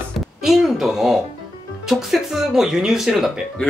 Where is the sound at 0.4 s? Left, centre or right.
Centre.